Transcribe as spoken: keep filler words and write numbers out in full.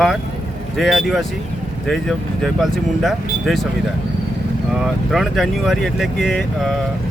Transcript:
જય આદિવાસી, જય જય- જયપાલસિંહ મુંડા, જય સંવિધાન. અ, ત્રણ જાન્યુઆરી એટલે કે અ,